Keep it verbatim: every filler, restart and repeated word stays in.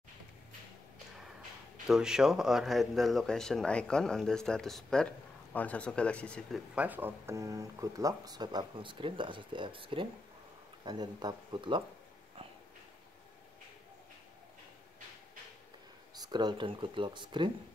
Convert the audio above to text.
To show or hide the location icon on the status bar on Samsung Galaxy Z Flip five, open Good Lock, swipe up home screen to access the app screen, and then tap Good Lock. Scroll down Good Lock screen.